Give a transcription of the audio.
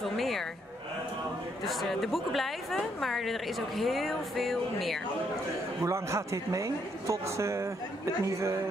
Veel meer. Dus de boeken blijven, maar er is ook heel veel meer. Hoe lang gaat dit mee? Tot het nieuwe